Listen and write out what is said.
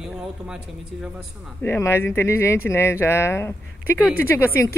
Automaticamente ele já vai acionar. É mais inteligente, né? Já. O que que eu te digo assim? O que